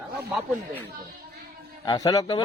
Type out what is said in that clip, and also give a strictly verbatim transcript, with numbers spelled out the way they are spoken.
બાપુને દેવી પડે. હા, સલોક તો.